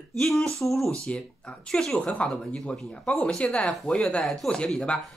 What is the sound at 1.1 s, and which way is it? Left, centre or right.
Speech, centre.